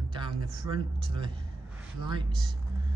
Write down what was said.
Down the front to the lights.